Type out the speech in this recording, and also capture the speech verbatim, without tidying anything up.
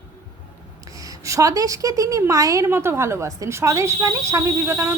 স্বদেশকে তিনি মায়ের মতো ভালোবাসতেন। স্বদেশ মানে স্বামী বিবেকানন্দ।